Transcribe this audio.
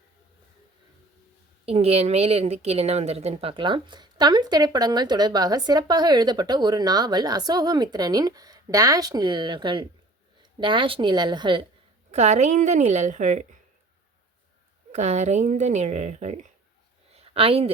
இங்கே மேலிருந்து கீழே என்ன வந்துடுதுன்னு பார்க்கலாம். தமிழ் திரைப்படங்கள் தொடர்பாக சிறப்பாக எழுதப்பட்ட ஒரு நாவல் அசோகமித்ரனின் டேஷ் நிழல்கள். டேஷ் நிழல்கள், கரைந்த நிழல்கள், கரைந்த நிழல்கள். 5.